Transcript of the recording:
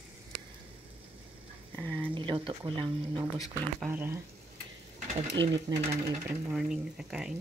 Niluto ko lang, inubos ko lang para pag-init na lang every morning kakain.